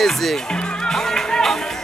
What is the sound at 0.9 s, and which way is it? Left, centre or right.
Music, centre.